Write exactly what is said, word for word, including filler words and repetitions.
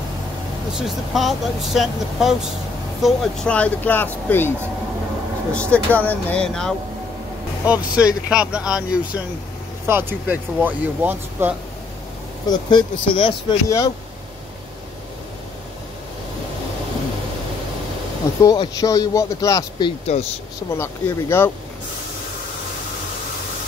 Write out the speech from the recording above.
This is the part that you sent in the post. Thought I'd try the glass bead. So we'll stick that in there now. Obviously the cabinet I'm using is far too big for what you want, but for the purpose of this video, I thought I'd show you what the glass bead does. So look, here we go.